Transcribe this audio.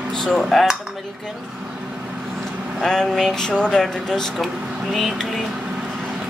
So add the milk in and make sure that it is completely